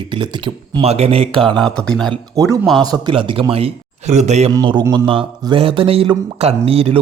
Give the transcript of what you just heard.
വീട്ടിലെത്തിക്കും. മകനെ കാണാത്തതിനാൽ ഒരു മാസത്തിലധികമായി ഹൃദയം നുറുങ്ങുന്ന വേദനയിലും കണ്ണീരിലും.